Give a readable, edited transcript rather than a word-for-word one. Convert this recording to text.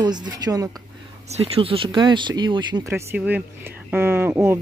Девчонок, свечу зажигаешь, и очень красивые.